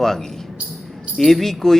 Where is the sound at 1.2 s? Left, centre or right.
Centre.